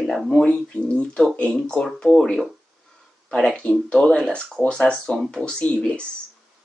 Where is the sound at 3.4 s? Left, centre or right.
Centre.